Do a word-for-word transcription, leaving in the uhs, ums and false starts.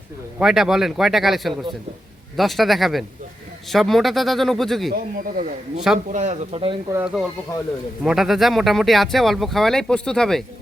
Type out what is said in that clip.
কয়টা বলেন, কয়টা কালেকশন করছেন? দশটা দেখাবেন। সব মোটা তাজার জন্য উপযোগী? সব মোটা তাজা। সব করা আছে, ফটারিং করা আছে, অল্প খাওয়ালে হয়ে যাবে। মোটা তাজা মোটামুটি আছে, অল্প খাওয়ালেই প্রস্তুত হবে।